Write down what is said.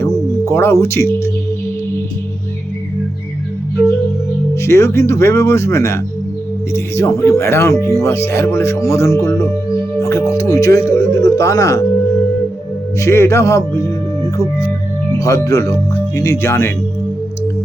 এবং করা উচিত। সেও কিন্তু ভেবে বসবে না যে দেখেছো আমাকে ম্যাডাম কিংবা স্যার বলে সম্বোধন করলো, আমাকে কত উঁচুয় তুলে দিল, তা না। সে এটা ভাববে খুব ভদ্রলোক, তিনি জানেন।